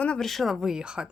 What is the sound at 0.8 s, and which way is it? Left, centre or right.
Speech, right.